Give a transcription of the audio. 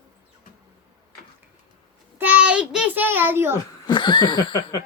Terlikliyse yanıyor.